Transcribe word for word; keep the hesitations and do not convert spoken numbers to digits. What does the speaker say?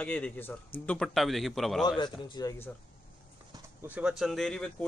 ये देखिए सर, दुपट्टा भी देखिए पूरा भरा हुआ है इसका। बहुत बेहतरीन चीज आएगी सर। उसके बाद चंदेरी विद।